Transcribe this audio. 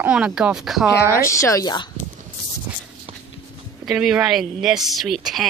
On a golf cart. Here, I'll show ya. We're gonna be riding this sweet tank.